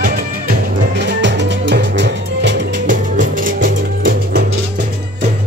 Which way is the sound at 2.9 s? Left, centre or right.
Right.